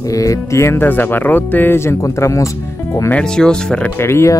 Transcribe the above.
tiendas de abarrotes, ya encontramos comercios, ferretería.